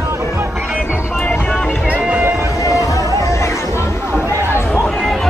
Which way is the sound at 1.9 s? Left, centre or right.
Right.